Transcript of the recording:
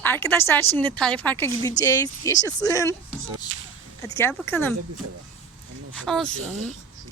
Arkadaşlar, şimdi Thai Park'a gideceğiz. Yaşasın. Hadi gel bakalım. Olsun.